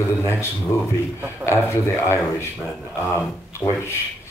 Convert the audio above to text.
The next movie after The Irishman, which.